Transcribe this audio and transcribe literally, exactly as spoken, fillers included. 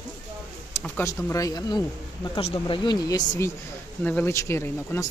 В кожному районі, ну, на кожному районі є свій невеличкий ринок. У нас.